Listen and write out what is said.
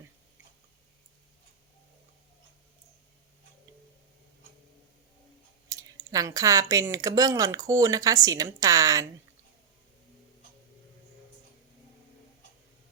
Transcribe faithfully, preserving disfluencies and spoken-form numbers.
หลังคาเป็นกระเบื้องลอนคู่นะคะ สีน้ำตาล